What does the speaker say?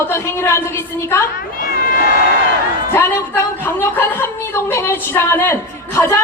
어떤 행위를 한 적이 있습니까? 대한애국당은 강력한 한미동맹을 주장하는 가장